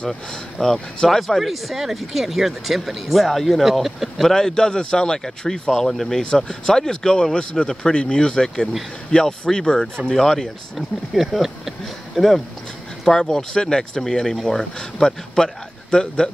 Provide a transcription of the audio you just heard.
So I find it's pretty sad if you can't hear the timpanis. Well, you know, but it doesn't sound like a tree falling to me. So I just go and listen to the pretty music and yell Freebird from the audience. You know? And then Barb won't sit next to me anymore. But the